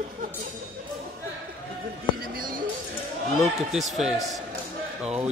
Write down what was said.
Look at this face. Oh.